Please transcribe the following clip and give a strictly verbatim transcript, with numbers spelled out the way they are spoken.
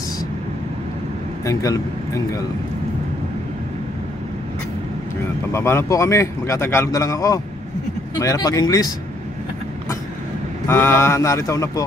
Engel, Engel. Ayan, pababa na po kami. Magtatagalog na lang ako. Mahirap pag-English. Ah, narito na po.